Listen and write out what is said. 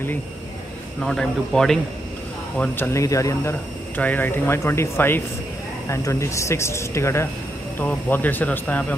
Now time to boarding और चलने की तैयारी अंदर। Try writing my 25 and 26 ticket है, तो बहुत देर से रास्ता यहाँ पे।